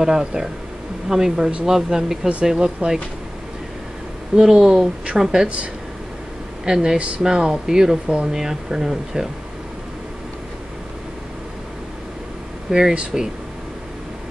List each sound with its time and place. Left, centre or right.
0.0 s a woman's voice: centre
4.4 s a woman's voice: centre
6.6 s a woman's voice: centre
12.7 s a woman's voice: centre